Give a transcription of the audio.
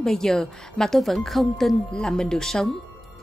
Bây giờ mà tôi vẫn không tin là mình được sống.